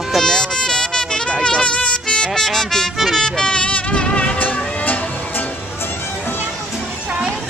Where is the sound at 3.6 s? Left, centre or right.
Left.